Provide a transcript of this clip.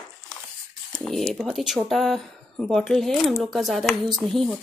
ये बहुत ही छोटा बॉटल है, हम लोग का ज़्यादा यूज़ नहीं होता।